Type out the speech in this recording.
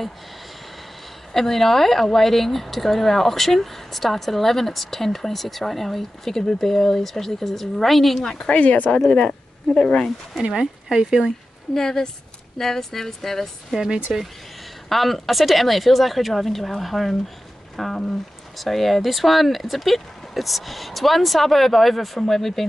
Emily and I are waiting to go to our auction. It starts at 11, it's 10:26 right now. We figured we'd be early, especially because it's raining like crazy outside. Look at that. Look at that rain. Anyway, how are you feeling? Nervous, nervous, nervous, nervous. Yeah, me too. I said to Emily, it feels like we're driving to our home. So yeah, this one, it's a bit, it's one suburb over from where we've been.